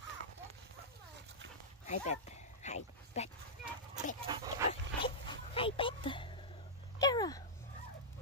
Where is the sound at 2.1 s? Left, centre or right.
Centre.